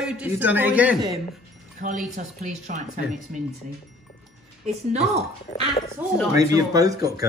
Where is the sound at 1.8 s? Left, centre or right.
Right.